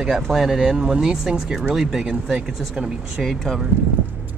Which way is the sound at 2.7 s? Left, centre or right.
Right.